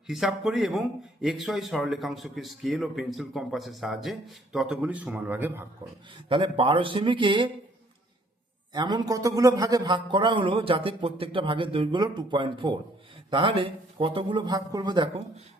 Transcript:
হিসাব করি এবং XY সরলরেখাংশকে স্কেল ও পেন্সিল কম্পাসের সাহায্যে ততগুলি সমান ভাগে ভাগ করো। তাহলে 12 সেমিকে এমন কতগুলো ভাগে ভাগ করা হলো যাতে প্রত্যেকটা ভাগের দৈর্ঘ্য হলো 2.4। তাহলে কতগুলো ভাগ করবো দেখো,